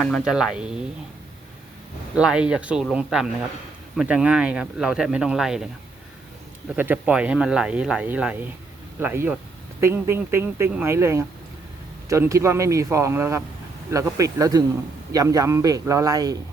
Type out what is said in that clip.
มันจะไหล ไล่จากสูงลงต่ำนะครับ มันจะง่ายครับ เราแทบไม่ต้องไล่เลยครับ แล้วก็จะปล่อยให้มันไหลไหลไหล ไหลหยด ติ้งติ้งติ้งติ้งไหมเลยครับ จนคิดว่าไม่มีฟองแล้วครับ แล้วก็ปิดแล้วถึงย้ำย้ำเบรกแล้วไล่